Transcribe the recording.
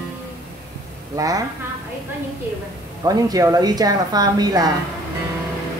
Lá. Không, ấy có những chiều mình. Có những chiều là y chang là pha mi là.